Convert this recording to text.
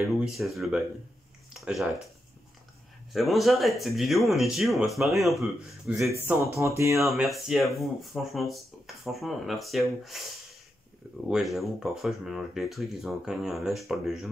Louis XVI le bail. J'arrête. C'est bon, j'arrête. Cette vidéo, on est chill, on va se marrer un peu. Vous êtes 131, merci à vous. Franchement, franchement, merci à vous. Ouais, j'avoue, parfois je mélange des trucs, ils ont aucun lien. Là, je parle de.